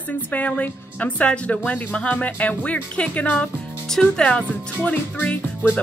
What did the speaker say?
Blessings, family. I'm Saajida Wendy Muhammad, and we're kicking off 2023 with a